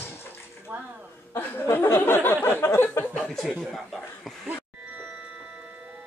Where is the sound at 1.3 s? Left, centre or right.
Left.